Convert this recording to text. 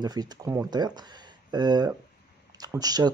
في commentaire وتشترك.